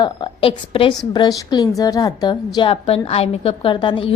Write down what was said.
Express brush cleanser राहतं, जे आपण आय मेकअप करताना.